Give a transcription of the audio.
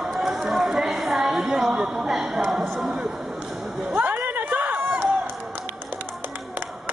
Allez, Nathan!